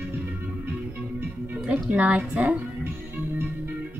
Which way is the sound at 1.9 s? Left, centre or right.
Right.